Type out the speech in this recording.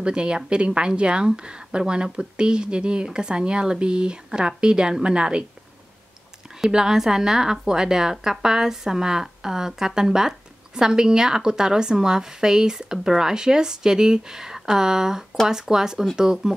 Sebutnya ya, piring panjang berwarna putih, jadi kesannya lebih rapi dan menarik. Di belakang sana aku ada kapas sama cotton bud. Sampingnya aku taruh semua face brushes, jadi kuas-kuas untuk muka.